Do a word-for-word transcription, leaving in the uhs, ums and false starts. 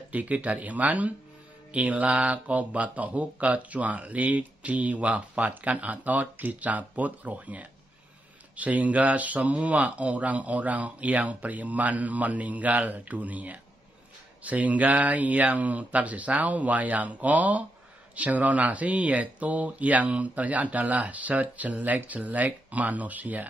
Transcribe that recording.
Sedikit dari iman, ila qabatahu, kecuali diwafatkan atau dicabut rohnya. Sehingga semua orang-orang yang beriman meninggal dunia. Sehingga yang tersisa wayangko nasi, yaitu yang tersisa adalah sejelek-jelek manusia.